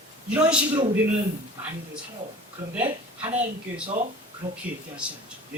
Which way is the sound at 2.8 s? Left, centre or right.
Right.